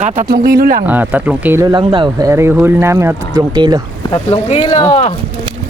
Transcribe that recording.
3 kilo lang. Ah, 3 kilo lang daw. Ere yung huli namin, oh, 3 kilo. 3 kilo.